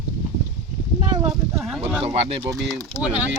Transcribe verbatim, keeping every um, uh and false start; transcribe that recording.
น่าว่าเป็นอาหาร บนสวรรค์นี่บ่มีมือมี